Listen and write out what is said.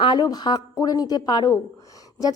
আলো ভাগ করে নিতে পারো, যাতে।